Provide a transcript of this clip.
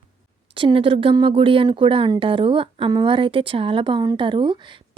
చిన్న దుర్గమ్మ గుడి అని కూడా అంటారు. అమ్మవారు అయితే చాలా బాగుంటారు.